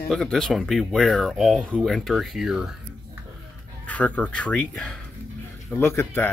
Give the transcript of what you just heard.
Look at this one. Beware all who enter here. Trick or treat. And look at that.